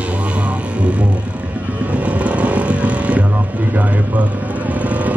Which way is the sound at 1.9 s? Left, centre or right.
Right.